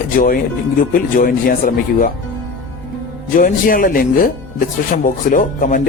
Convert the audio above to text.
ഗ്രൂപ്പിൽ ജോയിൻ ചെയ്യാൻ ശ്രമിക്കുക. ജോയിൻ ചെയ്യാനുള്ള ലിങ്ക് ഡിസ്ക്രിപ്ഷൻ ബോക്സിലോ കമന്റ്.